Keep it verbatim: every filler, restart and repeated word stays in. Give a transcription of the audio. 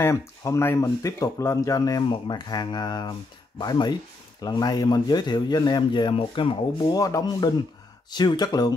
Em, hôm nay mình tiếp tục lên cho anh em một mặt hàng à, bãi Mỹ. Lần này mình giới thiệu với anh em về một cái mẫu búa đóng đinh siêu chất lượng.